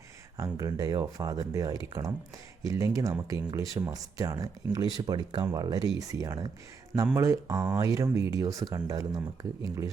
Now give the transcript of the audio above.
അങ്കിളിന്റെയോ ഫാദറിന്റെയോ ആയിരിക്കണം. ഇല്ലെങ്കിൽ നമുക്ക് ഇംഗ്ലീഷ് മസ്റ്റാണ്. ഇംഗ്ലീഷ് പഠിക്കാൻ വളരെ ഈസിയാണ്. നമ്മൾ 1000 വീഡിയോസ് കണ്ടാലും നമുക്ക് ഇംഗ്ലീഷ്.